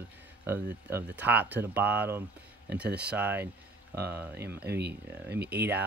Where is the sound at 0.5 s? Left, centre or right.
Centre.